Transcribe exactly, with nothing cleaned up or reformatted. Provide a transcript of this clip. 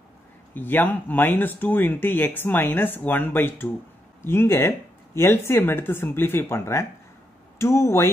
M minus two into x minus one by two. இங்கே LCM எடுத்து simplify பண்ணுறேன். Two Y.